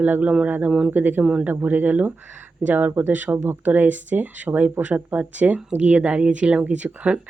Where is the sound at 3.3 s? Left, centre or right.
Right.